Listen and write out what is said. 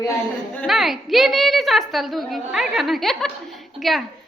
नाही, गेलीच असताल दोघी, आहे का नाही? घ्या.